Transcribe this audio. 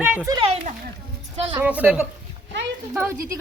चला. भाऊजी.